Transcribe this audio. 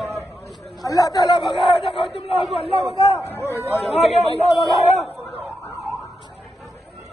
अल्लाह ताला भगाया, देखो तुम लोगों को अल्लाह भगाया, अल्लाह भगाया।